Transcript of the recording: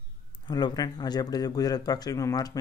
Hello friend, આજે આપણે જે ગુજરાત પાક્ષિકનો માર્ચ.